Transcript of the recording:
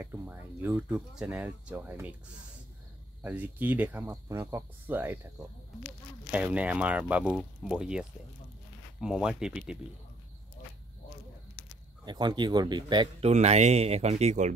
To my YouTube channel Johai Mix. আজি কি দেখাম আপোনালোকক, চাই থাকক। এনে আমাৰ বাবু বহি আছে মোবাইল টিপি টিপি। এখন কি কৰবি? পেকটো নায়েই, এখন কি কৰবি?